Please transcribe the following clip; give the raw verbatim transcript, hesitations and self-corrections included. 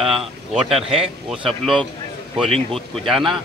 Voter है वो सब लोग पोलिंग बूथ को जाना।